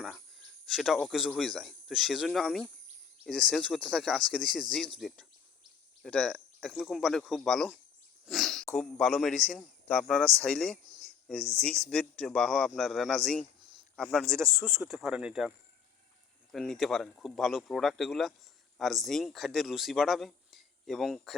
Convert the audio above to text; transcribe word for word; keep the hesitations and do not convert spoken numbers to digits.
না, সেটা অকেজো হয়ে যায়। তো সেজন্য আমি এই যে চেঞ্জ করতে থাকি। আজকে দিছি জিন্স বেড, এটা একমি কোম্পানির খুব ভালো, খুব ভালো মেডিসিন। তো আপনারা চাইলে জিক্স বেড বা আপনার রেনাজিং, আপনার যেটা চুজ করতে পারেন এটা আপনি নিতে পারেন, খুব ভালো প্রোডাক্ট এগুলা। আর জিঙ্ক খাদ্যের রুচি বাড়াবে এবং।